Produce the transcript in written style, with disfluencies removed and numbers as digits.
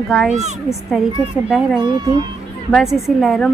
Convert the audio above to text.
Guys इस तरीके से बह रही थी, बस इसी लहरों।